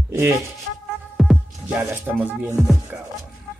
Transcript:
Ya la estamos viendo, cabrón.